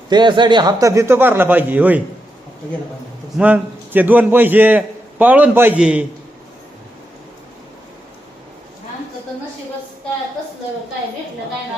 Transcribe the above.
त्यासाठी हप्ता फिप्ता भरला पाहिजे होय. हप्ता गेला पाहिजे. मग ते दोन पैसे पाळून पाहिजे. आमचं तर नशीबच काय कसलं काय भेटलं काय.